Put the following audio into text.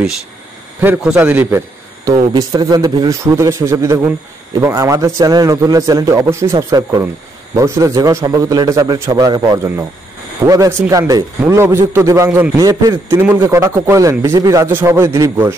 ফের খোঁচা দিলীপের। তো বিস্তারিত জানতে ভিডিওর শুরু থেকে শেষ অবধি দেখুন এবং আমাদের চ্যানেলে নতুন হলে চ্যানেলটি অবশ্যই সাবস্ক্রাইব করুন ভবিষ্যতে যে কোনো সম্পর্কিত লেটেস্ট আপডেট সবার আগে পাওয়ার জন্য। ভুয়া ভ্যাকসিন কাণ্ডে মূল্য অভিযুক্ত দেবাঞ্জন নিয়ে ফের তৃণমূলকে কটাক্ষ করলেন বিজেপি রাজ্য সভাপতি দিলীপ ঘোষ।